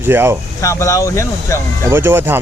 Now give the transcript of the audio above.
છે, આવો. થાંભલાઓ છે ને ઊંચા ઊંચા. વચ્ચે.